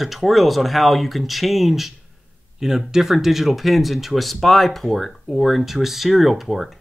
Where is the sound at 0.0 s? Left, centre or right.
Centre.